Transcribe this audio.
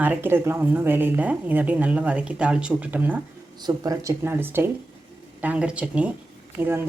அரைக்கிறதுக்கெலாம் ஒன்றும் வேலை இல்லை. இதை அப்படியே நல்லா வதக்கி தாளித்து விட்டுட்டோம்னா சூப்பராக செட்டிநாடு ஸ்டைல் டாங்கர் சட்னி. இது வந்து.